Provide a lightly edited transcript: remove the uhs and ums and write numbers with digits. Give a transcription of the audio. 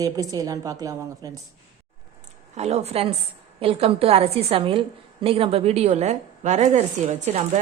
எப்படி செய்யலான்னு பார்க்கலாம் வாங்க friends. Hello friends, welcome to Arasi சமையல். இன்றைக்கி நம்ம வீடியோவில் வரகரிசியை வச்சு நம்ம